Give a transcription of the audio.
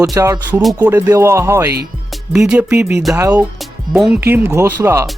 প্রচার শুরু করে দেওয়া হয়। বিজেপি বিধায়ক বঙ্কিম ঘোষরা।